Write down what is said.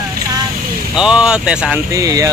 Santi. Oh, Teh Santi ya.